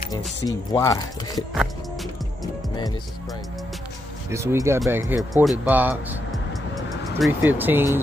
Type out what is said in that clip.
And see why. Man, this is crazy. This what we got back here, ported box, 315.